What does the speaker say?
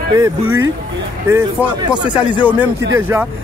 E bri, e fòs espesyalize yo menm ki deja.